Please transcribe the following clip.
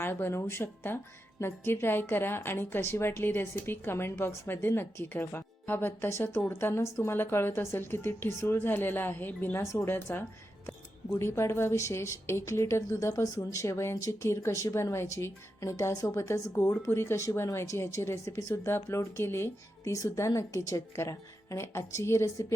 बनवू शकता. नक्की ट्राय करा आणि कशी वाटली रेसिपी कमेंट बॉक्समध्ये नक्की कळवा. हा बत्ताशा तोडतानाच तुम्हाला कळत असेल किती ठिसूळ झालेला आहे बिना सोड्याचा. गुढीपाडवा विशेष 1 लिटर दुधापासून शेवयांची खीर कशी बनवायची आणि त्यासोबतच गोड पुरी कशी बनवायची ह्याची रेसिपीसुद्धा अपलोड केली आहे, तीसुद्धा नक्की चेक करा. आणि आजची ही रेसिपी.